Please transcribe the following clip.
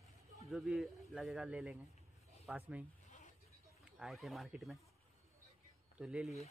जो भी लगेगा ले लेंगे। पास में ही आए थे मार्केट में तो ले लिए।